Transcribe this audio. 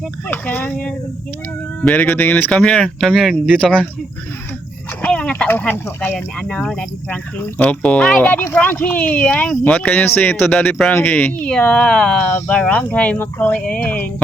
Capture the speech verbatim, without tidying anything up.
Very good English. Come here. Come here. Dito ka. Ay, mga tauhan po kayo ni ano, Daddy Frankie. Opo. Hi, Daddy Frankie! I'm here. What can you say to Daddy Frankie? Yeah, Barangay Macalieng.